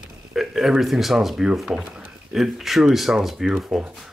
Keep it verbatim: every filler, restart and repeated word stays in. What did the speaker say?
Everything sounds beautiful. It truly sounds beautiful.